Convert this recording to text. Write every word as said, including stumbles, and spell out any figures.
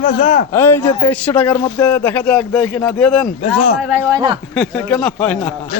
এই যে তেইশশো টাকার মধ্যে দেখা যাক দেয় কিনা, দিয়ে দেন। ভাই ভাই হয় না। কেন হয় না?